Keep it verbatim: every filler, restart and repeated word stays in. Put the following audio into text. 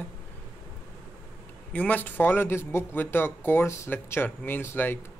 You must follow this book with a course lecture, means like.